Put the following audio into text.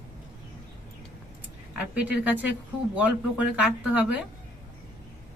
আর পেটের কাছে খুব অল্প করে কাটতে হবে।